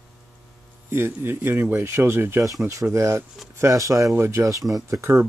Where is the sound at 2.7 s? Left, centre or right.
Right.